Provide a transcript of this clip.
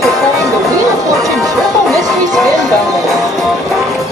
For playing the Wheel of Fortune Triple Mystery Spin Bonus.